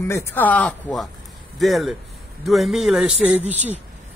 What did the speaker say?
Metà acqua del 2016.